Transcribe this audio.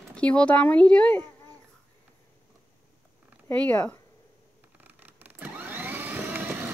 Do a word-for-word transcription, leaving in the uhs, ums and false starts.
Can you hold on when you do it? There you go.